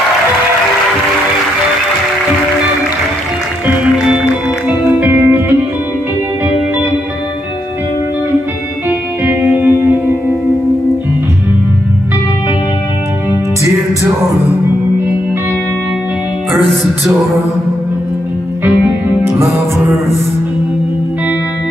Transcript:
Dear Dora, Earth Dora, love Earth.